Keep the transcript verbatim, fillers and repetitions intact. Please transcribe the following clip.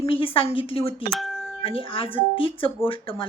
मीही सांगितली होती आणि आज तीच गोष्ट मला.